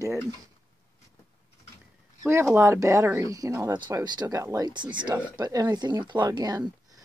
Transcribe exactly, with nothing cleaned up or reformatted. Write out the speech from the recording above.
Did. We have a lot of battery, you know, that's why we still got lights and stuff, but anything you plug in.